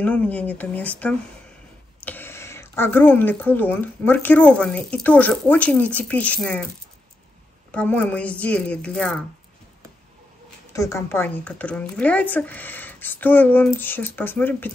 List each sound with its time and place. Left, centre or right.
0.0 s speech: centre
7.7 s speech: centre
10.7 s speech: centre